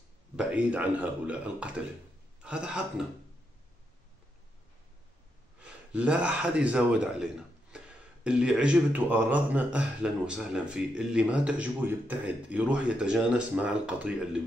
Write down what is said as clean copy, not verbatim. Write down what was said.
بعيد عن هؤلاء القتلة. هذا حقنا، لا أحد يزود علينا. اللي عجبته آرائنا أهلا وسهلا فيه، اللي ما تعجبه يبتعد، يروح يتجانس مع القطيع اللي.